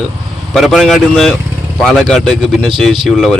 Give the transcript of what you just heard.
പരപ്പനങ്ങാടി നിന്ന് പാലക്കാട്ടേക്ക് ഭിന്നശേഷിയുള്ള.